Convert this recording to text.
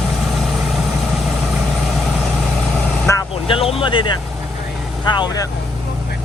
หน้าฝนจะล้มวะดิเนี่ย ข้าวเนี่ย